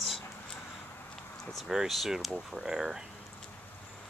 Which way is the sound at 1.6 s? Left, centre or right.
Centre.